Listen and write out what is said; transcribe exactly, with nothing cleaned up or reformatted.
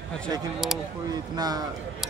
अच्छा। लेकिन वो कोई इतना।